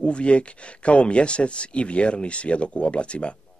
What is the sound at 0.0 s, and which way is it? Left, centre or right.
Speech, left.